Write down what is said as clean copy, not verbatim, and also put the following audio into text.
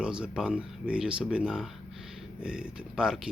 Drodze pan wyjedzie sobie na ten parking.